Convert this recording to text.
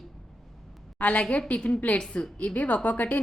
అలాగే tiffin plates ఇవి ఒక్కొక్కటి.